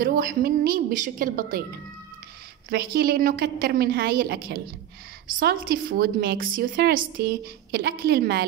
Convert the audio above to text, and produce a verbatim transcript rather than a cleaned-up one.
بروح مني بشكل بطيء. بحكي لي إنه كتر من هاي الأكل. Salty food makes you thirsty. الأكل المالح.